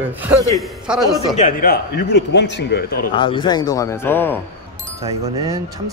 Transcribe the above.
이게 사라졌어. 떨어진 게 아니라 일부러 도망친 거예요. 떨어졌어. 아, 의사 행동하면서. 자, 이거는 참.